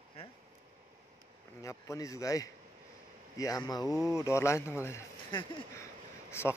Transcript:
यहाँ पनि जुगा है। ए आमा हो, डर लाग्यो नि त मलाई।